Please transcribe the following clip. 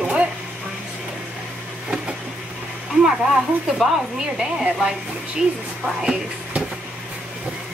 What? Oh my God, who's the boss? Me or Dad? Like, Jesus Christ.